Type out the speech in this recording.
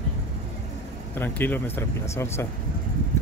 Tranquilo nuestra plaza.